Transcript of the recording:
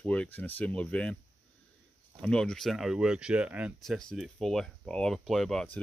Works in a similar vein. I'm not 100% how it works yet. I haven't tested it fully, but I'll have a play about today.